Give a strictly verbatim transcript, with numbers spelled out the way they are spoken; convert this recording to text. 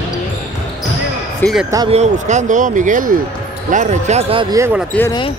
Sigue Tavio buscando, Miguel la rechaza, Diego la tiene.